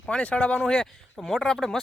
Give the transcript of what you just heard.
પાણી ચડાવવાનું છે. તો મોટર આપણે મસ્ત.